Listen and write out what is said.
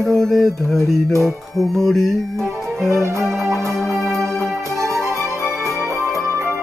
のねだりの子守歌。